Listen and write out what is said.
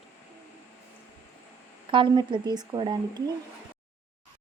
కాలిమెట్లు తీసుకోవడానికి.